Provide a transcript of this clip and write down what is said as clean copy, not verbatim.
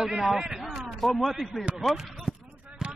Genau. Komm, mutig bleiben, komm.